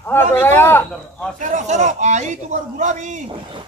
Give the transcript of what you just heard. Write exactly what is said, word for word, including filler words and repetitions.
Serok, serok. Ah, itu baru gurami.